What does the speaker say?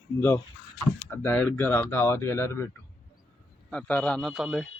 जाऊ डायरेक्ट गावात गेल्यावर भेटू. आता रानात आलोय.